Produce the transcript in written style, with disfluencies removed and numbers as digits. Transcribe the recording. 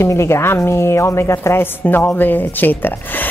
mg, omega 3, 9, eccetera.